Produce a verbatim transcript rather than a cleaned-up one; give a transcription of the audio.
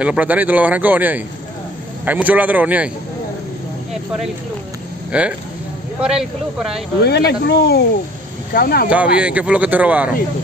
En los platanitos, los barrancones ahí. Hay muchos ladrones ahí. Eh, por el club. ¿Eh? Por el club, por ahí. ¿Tú vives en el club? Está bien, ¿qué fue lo que te robaron?